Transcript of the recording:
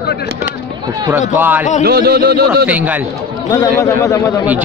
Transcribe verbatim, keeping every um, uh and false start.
खूबसूरत बॉल, दो दो दो दो सिंगल। मजा मजा मजा मजा।